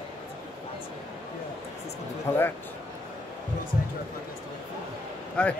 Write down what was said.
The Palette. Hi.